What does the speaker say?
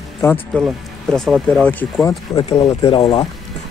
Tanto por essa lateral aqui quanto por aquela lateral lá.